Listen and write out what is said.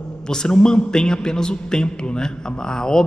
Você não mantém apenas o templo, né? A obra.